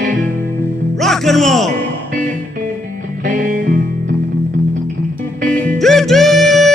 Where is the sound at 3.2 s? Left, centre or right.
Right.